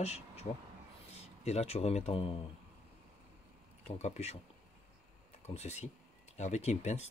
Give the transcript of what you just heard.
Tu vois. Et là, tu remets ton capuchon comme ceci. Et avec une pince,